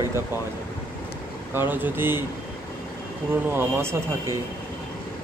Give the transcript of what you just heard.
পাওয়া যায়। কারো যদি পুরনো আমাশা থাকে।